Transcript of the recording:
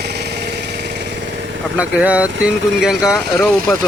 आपणाक ह्या तीन कुणग्यांका रव उपाचो.